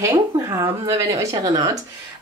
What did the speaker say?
Henken haben, ne, wenn ihr euch erinnert.